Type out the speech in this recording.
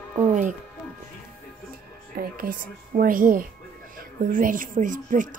Alright. Alright, guys, we're here. We're ready for his birthday.